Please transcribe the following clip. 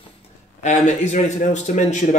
Is there anything else to mention about?